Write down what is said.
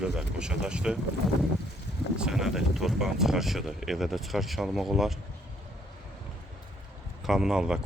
Və qoşadaşdır. Sənədi torpağın çıxarışıdır. Evə də çıxarış almaq olar. Kommunal və